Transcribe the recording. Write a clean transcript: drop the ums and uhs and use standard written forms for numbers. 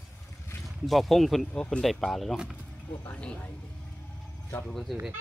คุณพ่อพงษ์เพิ่น โอ้ เพิ่นได้ปลาแล้วเนาะ โอ้ ปลายังหลายอยู่ จับลงไปซื้อเด้